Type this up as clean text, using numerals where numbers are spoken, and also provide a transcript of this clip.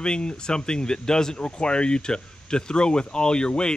Having something that doesn't require you to throw with all your weight.